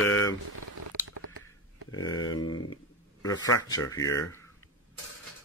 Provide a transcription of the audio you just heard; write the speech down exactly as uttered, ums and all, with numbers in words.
Um, um, refractor here.